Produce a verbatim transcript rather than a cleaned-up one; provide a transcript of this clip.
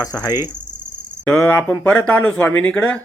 असं आहे. तर आपण परत आलो स्वामिनीकडं.